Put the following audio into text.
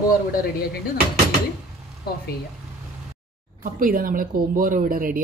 ഇവിടെ റെഡി ആയിട്ടുണ്ട്. നമുക്കിത് ഓഫ് ചെയ്യാം. അപ്പോൾ ഇതാ നമ്മളെ കോമ്പോ ഇവിടെ റെഡി.